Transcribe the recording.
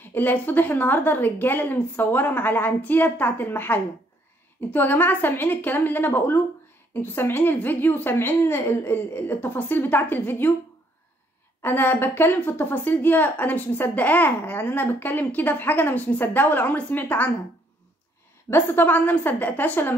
اللي هيتفضح النهارده الرجالة اللي متصورة مع العنتيله بتاعه المحلة. انتوا يا جماعة سامعين الكلام اللي أنا بقوله؟ انتوا سامعين الفيديو وسامعين التفاصيل بتاعه الفيديو؟ أنا بتكلم في التفاصيل دي أنا مش مصدقاها، يعني أنا بتكلم كده في حاجة أنا مش مصدقاها ولا عمري سمعت عنها، بس طبعا أنا مصدقتهاش لما.